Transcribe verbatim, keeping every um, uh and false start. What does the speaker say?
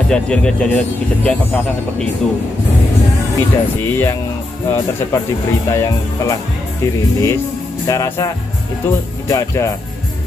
Kejadian-kejadian kejadian kekerasan seperti itu. Intimidasi yang e, tersebar di berita yang telah dirilis, saya rasa itu tidak ada.